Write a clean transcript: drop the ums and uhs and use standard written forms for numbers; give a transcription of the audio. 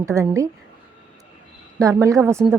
ఉంటుందండి. నార్మల్గా వసంత.